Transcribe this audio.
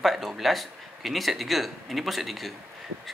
4, 12. Okay, ini surd 3. Ini pun surd 3.